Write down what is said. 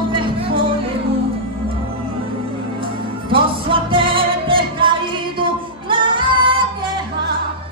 Fôlego. Posso até ter caído na guerra.